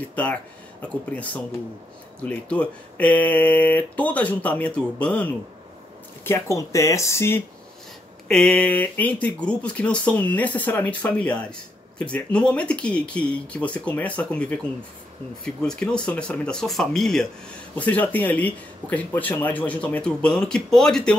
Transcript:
Facilitar a compreensão do leitor, todo ajuntamento urbano que acontece entre grupos que não são necessariamente familiares. Quer dizer, no momento em que você começa a conviver com figuras que não são necessariamente da sua família, você já tem ali o que a gente pode chamar de um ajuntamento urbano que pode ter